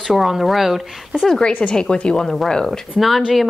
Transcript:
Who are on the road, this is great to take with you on the road. It's non-GMO.